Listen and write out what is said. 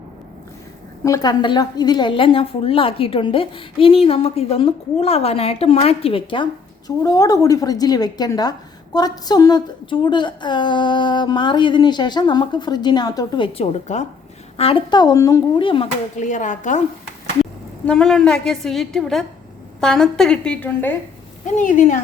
നിങ്ങൾ കണ്ടല്ലോ, ഇതിലെല്ലാം ഞാൻ ഫുള്ളാക്കിയിട്ടുണ്ട്. ഇനി നമുക്കിതൊന്ന് കൂളാവാനായിട്ട് മാറ്റി വെക്കാം. ചൂടോടുകൂടി ഫ്രിഡ്ജിൽ വെക്കണ്ട. കുറച്ചൊന്ന് ചൂട് മാറിയതിന് ശേഷം നമുക്ക് ഫ്രിഡ്ജിനകത്തോട്ട് വെച്ച് കൊടുക്കാം. അടുത്ത ഒന്നും കൂടി നമുക്ക് ക്ലിയർ ആക്കാം. നമ്മളുണ്ടാക്കിയ സ്വീറ്റ് ഇവിടെ തണുത്ത് കിട്ടിയിട്ടുണ്ട്. ഇനി.